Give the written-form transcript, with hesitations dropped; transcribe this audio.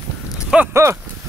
Ho, ho.